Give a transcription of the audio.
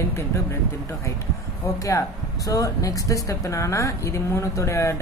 Length into breadth into height. Okay, so next step என்னன்னா இது மூணுத்தோடைய.